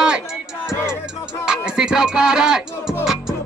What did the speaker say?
É central, carai.